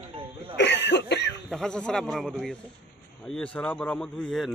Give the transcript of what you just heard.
कहाँ से शराब बरामद हुई है सर? ये शराब बरामद हुई है।